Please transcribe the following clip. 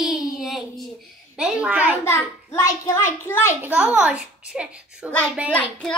Gente. Bem like. Então dá like, like, like. Igual hoje. Like, like,